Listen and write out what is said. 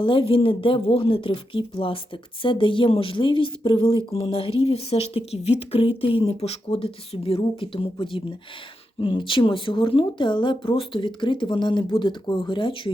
Але він іде вогнетривкий пластик. Це дає можливість при великому нагріві все ж таки відкрити і не пошкодити собі руки і тому подібне. Чимось огорнути, але просто відкрити, вона не буде такою гарячою.